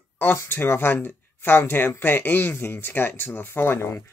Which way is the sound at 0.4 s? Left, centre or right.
Left.